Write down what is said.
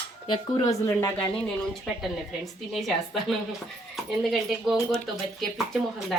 ఎక్కువ రోజులు ఉన్నా కానీ నేను ఉంచి పెట్టను ఫ్రెండ్స్, తినేసేస్తాను. ఎందుకంటే గోంగూరతో బతికే పిచ్చి మొహం.